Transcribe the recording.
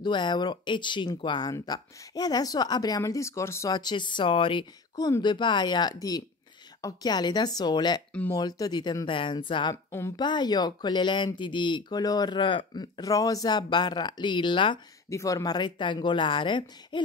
2,50 euro. E adesso apriamo il discorso accessori con due paia di occhiali da sole molto di tendenza, un paio con le lenti di color rosa barra lilla di forma rettangolare e